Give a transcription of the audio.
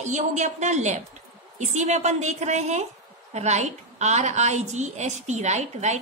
ये हो गया अपना लेफ्ट। इसी में अपन देख रहे हैं right, RIGHT, right.